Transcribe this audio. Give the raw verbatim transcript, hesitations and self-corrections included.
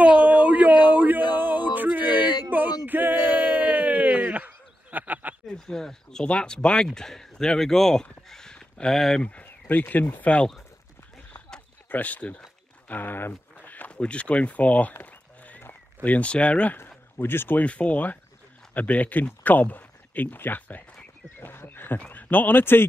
Yo, yo, yo, Trig Monkey! So that's bagged. There we go. Um, Beacon Fell, Preston. Um, we're just going for Lee and Sarah. We're just going for a bacon cob in cafe. Not on a tea.